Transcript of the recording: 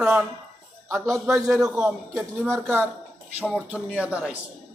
কারণ আকলাস ভাই যেরকম কেতলি মার্কার সমর্থন নিয়ে দাঁড়াইছে।